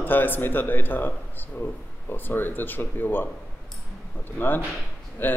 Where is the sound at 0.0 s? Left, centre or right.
Left.